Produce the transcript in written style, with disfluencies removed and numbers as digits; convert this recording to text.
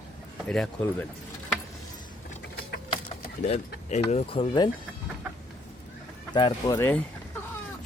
এটা খুলবেন, এটা এইভাবে খুলবেন। তারপরে।